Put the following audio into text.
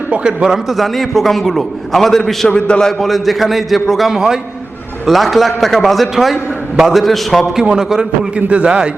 Pocket ভর। আমি তো জানি এই প্রোগ্রামগুলো আমাদের বিশ্ববিদ্যালয় বলেন, যেখানেই যে প্রোগ্রাম হয় লাখ লাখ টাকা বাজেট হয়, বাজেটের সব কি মনে করেন ফুল কিনতে যায়?